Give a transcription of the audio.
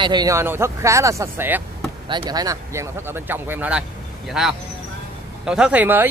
Thì nội thất khá là sạch sẽ. Đây anh chị thấy nè, dàn nội thất ở bên trong của em nó đây. Chị thấy không? Nội thất thì mới.